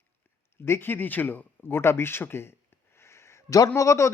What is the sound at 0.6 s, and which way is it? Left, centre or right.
Speech, left.